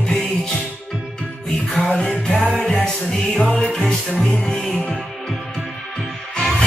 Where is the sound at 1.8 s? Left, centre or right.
Centre.